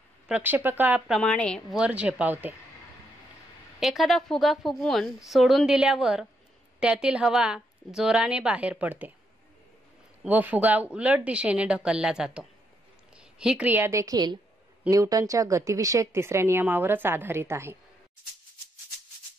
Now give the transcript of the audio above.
प्रक्षेपकाप्रमाणे वर झेपावते. एखादा फुगा फुगवून सोडून दिल्यावर त्यातील हवा जोराने बाहेर पडते व फुगा उलट दिशेने ढकलला जातो. ही क्रिया देखील न्यूटनच्या गतिविषयक तिसऱ्या नियमावरच आधारित आहे.